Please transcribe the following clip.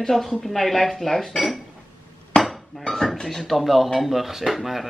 Het is altijd goed om naar je lijf te luisteren. Maar soms is het dan wel handig, zeg maar.